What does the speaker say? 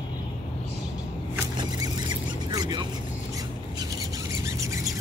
There we go.